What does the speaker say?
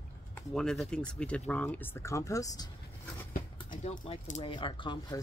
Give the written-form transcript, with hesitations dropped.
One of the things we did wrong is the compost. I don't like the way our compost